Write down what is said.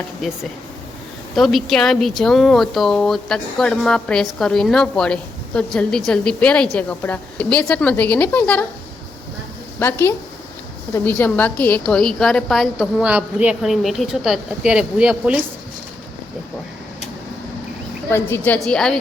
રાખી દેશે. તો બી ક્યાં બી જવું હોય તો તક્કડમાં પ્રેસ કરવી ન પડે, તો જલ્દી જલ્દી પહેરાઈ જાય કપડાં. બે શર્ટમાં થઈ ગયા નહીં પાયલ તારા? બાકી તો બીજામાં બાકી એક તો એ કરે પાયલ. તો હું આ ભૂરિયા ખણી બેઠી છું, તો અત્યારે ભૂરિયા પોલીસ દેખો. પણ જીજાજી આવી.